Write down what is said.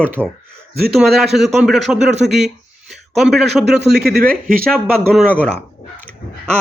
অর্থ। যদি তোমাদের আসে যে কম্পিউটার শব্দের অর্থ কি, কম্পিউটার শব্দের অর্থ লিখে দিবে হিসাব বা গণনা করা।